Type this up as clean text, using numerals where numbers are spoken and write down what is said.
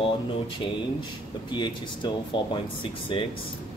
No change. The pH is still 4.66.